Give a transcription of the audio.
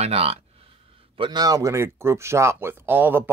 Not? But now I'm going to get group shot with all the